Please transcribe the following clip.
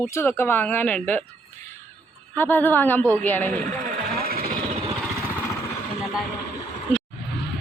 Fruits ഇതൊക്കെ വാങ്ങാനുണ്ട്. അപ്പം അത് വാങ്ങാൻ പോവുകയാണ് ഇനി.